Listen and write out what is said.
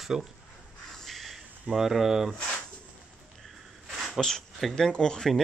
Gevuld. Maar was, ik denk ongeveer.